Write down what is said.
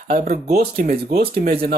அதுக்கப்புறம் cost image. Cost இமேஜ்னா